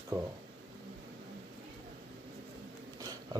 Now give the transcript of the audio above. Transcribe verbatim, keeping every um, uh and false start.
Call.